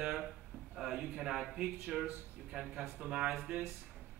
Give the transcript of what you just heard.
You can add pictures, you can customize this.